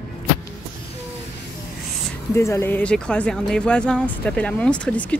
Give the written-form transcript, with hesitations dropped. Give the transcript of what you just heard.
Désolée, j'ai croisé un de mes voisins, on s'est tapé la monstre discute.